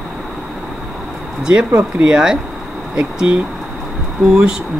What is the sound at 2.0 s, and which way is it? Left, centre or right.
Speech, centre.